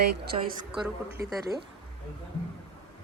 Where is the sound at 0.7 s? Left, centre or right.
Centre.